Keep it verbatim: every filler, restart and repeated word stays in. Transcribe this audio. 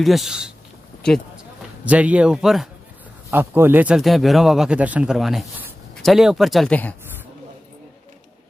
Video के जरिए ऊपर आपको ले चलते हैं भैरव बाबा के दर्शन करवाने। चलिए ऊपर चलते हैं।